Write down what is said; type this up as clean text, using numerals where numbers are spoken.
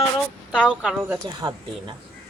তাও কারোর কাছে হাত দিই না।